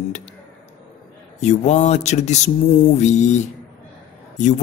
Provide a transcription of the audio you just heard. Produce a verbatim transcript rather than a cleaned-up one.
You watched this movie. You.